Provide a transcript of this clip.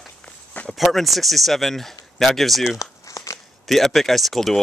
Apartment 67 now gives you the epic icicle duel.